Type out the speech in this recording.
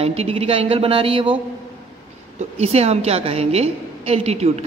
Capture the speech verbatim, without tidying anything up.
Degree का angle बना रही है वो, तो इसे हम क्या कहेंगे, एल्टीट्यूड।